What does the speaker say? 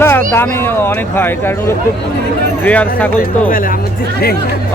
দামে অনেক হয়, কারণ ওগুলো খুব রেয়ার ছাগল তো।